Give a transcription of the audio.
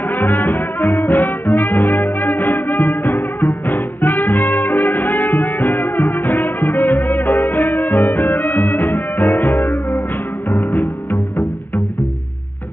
(no speech)